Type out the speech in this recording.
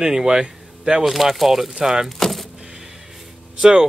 Anyway, that was my fault at the time. So,